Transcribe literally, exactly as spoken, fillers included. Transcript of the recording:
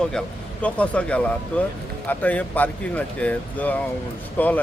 गेला. तो कसो गेला तर आतां हे पार्किंगाचे स्टॉल.